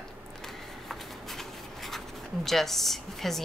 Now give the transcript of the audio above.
Just because,